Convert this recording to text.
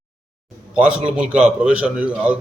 ಪಾಸ್ಗಳ ಮೂಲಕ ಪ್ರವೇಶ.